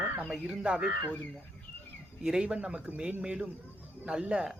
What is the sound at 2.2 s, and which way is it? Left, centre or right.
Speech, centre.